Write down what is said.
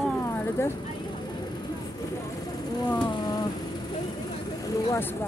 哇，你睇，哇，luas.